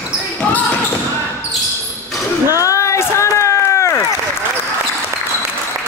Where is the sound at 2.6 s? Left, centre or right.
Left.